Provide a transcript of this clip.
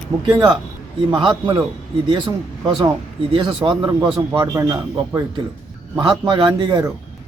ముఖ్యంగా ఈ మహాత్ములు ఈ దేశం కోసం, ఈ దేశ స్వాతంత్రం కోసం పాటుపడిన గొప్ప వ్యక్తులు. మహాత్మా గాంధీ గారు.